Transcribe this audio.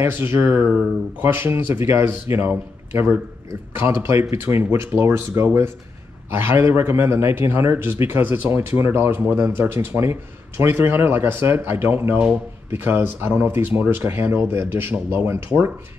Answers your questions. If you guys, you know, ever contemplate between which blowers to go with, I highly recommend the 1900 just because it's only $200 more than the 1320. 2300, like I said, I don't know, because I don't know if these motors could handle the additional low end torque.